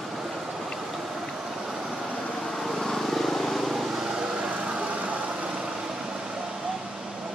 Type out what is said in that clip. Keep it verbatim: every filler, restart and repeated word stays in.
(no speech)